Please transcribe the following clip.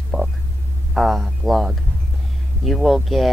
Blog. You will get.